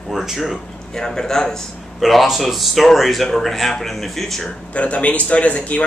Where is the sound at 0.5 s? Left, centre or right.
Centre.